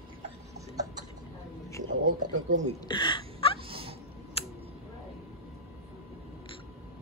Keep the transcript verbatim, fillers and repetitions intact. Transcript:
I won't got no.